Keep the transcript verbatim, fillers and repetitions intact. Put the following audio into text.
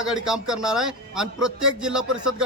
आघाडी काम करणार आहे आणि प्रत्येक जिल्हा परिषद.